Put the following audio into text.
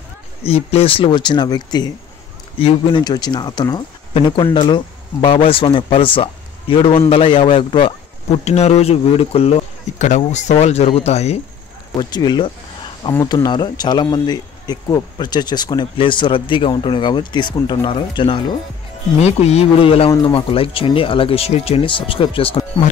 ఈ ప్లేస్లో వచ్చిన వ్యక్తి యూపీ నుంచి వచ్చిన అతను పెనుకొండలో బాబాస్వామి పరస 751వ పుట్టినరోజు వేడుకల్లో ఇక్కడ ఉత్సవాలు జరుగుతాయి. వచ్చి వీళ్ళు అమ్ముతున్నారు. చాలామంది ఎక్కువ పర్చేస్ చేసుకునే ప్లేస్ రద్దీగా ఉంటుంది కాబట్టి తీసుకుంటున్నారు జనాలు. మీకు ఈ వీడియో ఎలా ఉందో మాకు లైక్ చేయండి, అలాగే షేర్ చేయండి, సబ్స్క్రైబ్ చేసుకోండి.